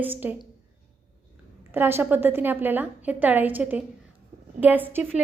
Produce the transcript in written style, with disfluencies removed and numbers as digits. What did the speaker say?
आहे. तर अशा पद्धतीने आपल्याला हे तळायचे ते. गॅसची फ्लेम.